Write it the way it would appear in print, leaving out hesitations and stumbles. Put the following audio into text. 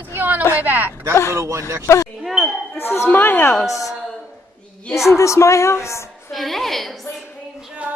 See you on the way back. That little one next to Yeah, this is my house. Isn't this my house? It is.